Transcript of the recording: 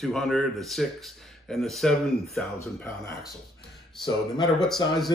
200, the 6, and the 7,000 pound axles. So no matter what size